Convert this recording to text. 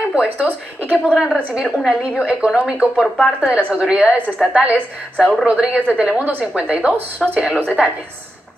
Impuestos y que podrán recibir un alivio económico por parte de las autoridades estatales. Saúl Rodríguez de Telemundo 52 nos tiene los detalles.